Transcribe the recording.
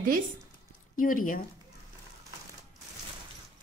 This urea.